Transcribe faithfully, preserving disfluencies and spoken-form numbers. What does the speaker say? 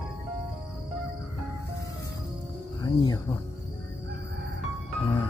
Quá nhiều luôn. Hoa.